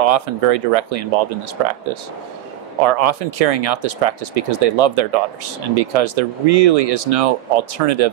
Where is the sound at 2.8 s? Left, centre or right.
Right.